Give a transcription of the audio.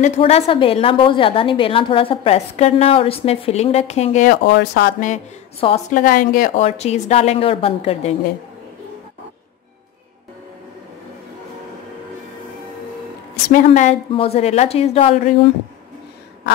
हमने थोड़ा सा बेलना, बहुत ज़्यादा नहीं बेलना, थोड़ा सा प्रेस करना और इसमें फिलिंग रखेंगे और साथ में सॉस लगाएंगे और चीज़ डालेंगे और बंद कर देंगे। इसमें मैं मोज़रेला चीज़ डाल रही हूँ।